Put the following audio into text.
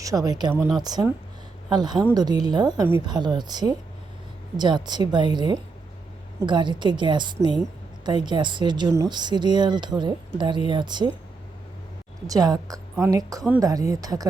সবাই কেমন আছেন? আলহামদুলিল্লাহ, আমি ভালো আছি। যাচ্ছি বাইরে, গাড়িতে গ্যাস নেই, তাই গ্যাসের জন্য সিরিয়াল ধরে দাঁড়িয়ে আছি। যাক, অনেকক্ষণ দাঁড়িয়ে থাকার।